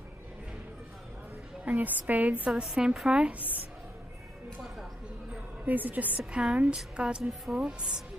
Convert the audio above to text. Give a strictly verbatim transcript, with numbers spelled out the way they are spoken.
And your spades are the same price. These are just a pound, garden forks.